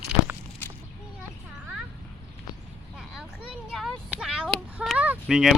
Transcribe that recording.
ขึ้นยอเสา อยากเอาขึ้นยอเสาพ่อ นี่ไง